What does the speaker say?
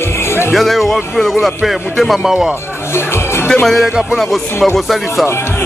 Ye azalaki kokoa lokola père, motema mawa, motema neleka mpona kosunga, kosalisa.